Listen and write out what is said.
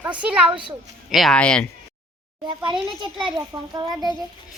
પછી લાવશું. એ હા એન. વેપારીને કેટલા રહ્યા? ફોન કરવા દેજે.